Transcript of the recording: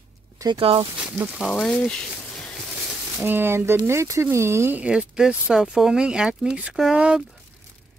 Take off the polish. And the new to me is this foaming acne scrub.